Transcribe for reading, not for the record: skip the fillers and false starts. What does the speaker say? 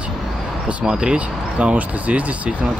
Посмотреть, потому что здесь действительно